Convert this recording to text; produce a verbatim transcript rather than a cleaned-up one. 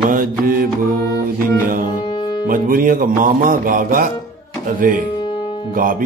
मजबूरियां, मजबूरियां का मामा गागा रे, गा भी।